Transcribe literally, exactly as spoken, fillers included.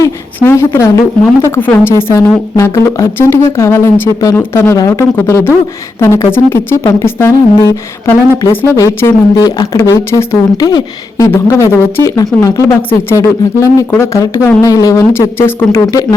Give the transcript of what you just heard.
స్నేహితురాలు మమతకు ఫోన్ చేశాను. నగలు అర్జెంటుగా కావాలని చెప్పాను. తను రావటం కుదరదు, తన కజిన్కి ఇచ్చి పంపిస్తాను అంది. పలానా ప్లేస్లో వెయిట్ చేయమంది. అక్కడ వెయిట్ చేస్తూ ఉంటే ఈ దొంగ వెధ వచ్చి నాకు నగల బాక్స్ ఇచ్చాడు. నగలన్నీ కూడా కరెక్ట్గా ఉన్నాయి లేవని చెక్ చేసుకుంటూ ఉంటే.